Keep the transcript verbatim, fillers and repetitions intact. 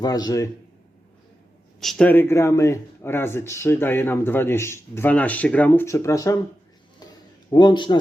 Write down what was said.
Waży cztery gramy, razy trzy daje nam dwanaście gramów, przepraszam. Łączna